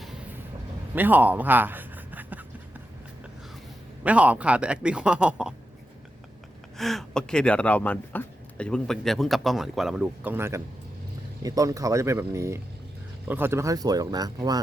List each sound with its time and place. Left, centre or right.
0.9 s a sound: centre
4.0 s speech: centre
6.7 s speech: centre